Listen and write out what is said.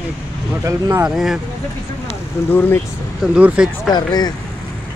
Hotel बना रहे हैं, तंदूर मिक्स, तंदूर फिक्स कर रहे हैं।